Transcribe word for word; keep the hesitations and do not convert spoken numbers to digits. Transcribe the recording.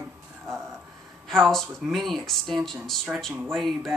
uh, house with many extensions stretching way back.